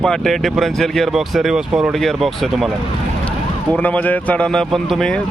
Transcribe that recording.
पहाटे differential gearbox, reverse forward gearbox आहे तुम्हाला पूर्ण. म्हणजे चढानं पण तुम्ही.